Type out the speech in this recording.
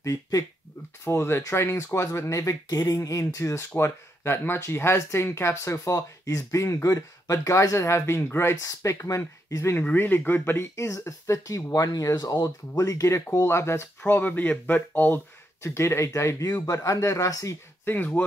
Be picked for the training squads, but never getting into the squad that much. He has 10 caps so far. He's been good, but guys that have been great, Speckman, he's been really good, but he is 31 years old. Will he get a call up? That's probably a bit old to get a debut, but under Rassie, things